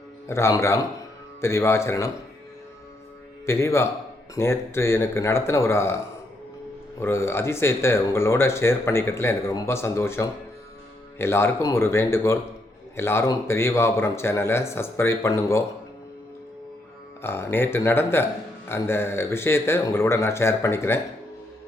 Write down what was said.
ராம் ராம். பெரியவாச்சரணம். பெரியவா நேற்று எனக்கு நடத்தின ஒரு அதிசயத்தை உங்களோட ஷேர் பண்ணிக்கிறதுல எனக்கு ரொம்ப சந்தோஷம். எல்லாருக்கும் ஒரு வேண்டுகோள், எல்லாரும் பெரியவாபுரம் சேனலை சப்ஸ்கிரைப் பண்ணுங்கோ. நேற்று நடந்த அந்த விஷயத்தை உங்களோட நான் ஷேர் பண்ணிக்கிறேன்.